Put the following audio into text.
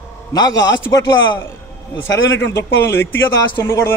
నాకు ఆస్తి పట్ల సరైనటువంటి దృక్పథం లేదు. వ్యక్తిగత ఆస్తి ఉండకూడదు.